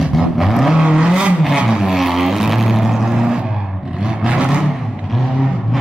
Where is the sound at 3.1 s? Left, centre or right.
Centre.